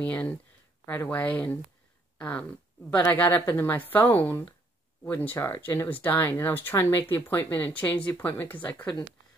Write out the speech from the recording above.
Me in right away. And but I got up and then my phone wouldn't charge and it was dying. And I was trying to make the appointment and change the appointment because I couldn't.